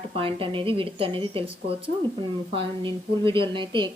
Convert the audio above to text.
Point అనేది width అనేది తెలుసుకోవచ్చు. ఇప్పుడు నేను ఫుల్ వీడియోలను అయితే.